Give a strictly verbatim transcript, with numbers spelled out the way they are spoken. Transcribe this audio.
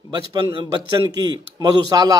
बचपन बच्चन की मधुशाला।